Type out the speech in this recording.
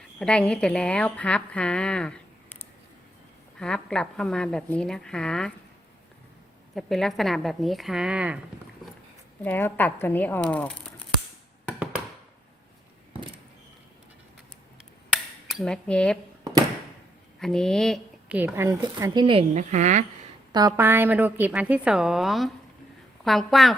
พอได้อย่างนี้เสร็จแล้วพับค่ะ พับกลับเข้ามาแบบนี้นะคะ จะเป็นลักษณะแบบนี้ค่ะ แล้วตัดตัวนี้ออก แม็กเย็บ อันนี้กลีบอันที่หนึ่งนะคะ ต่อไปมาดูกลีบอันที่สอง ความกว้าง